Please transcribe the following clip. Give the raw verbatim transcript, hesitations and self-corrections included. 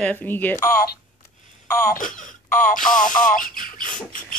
F and you get.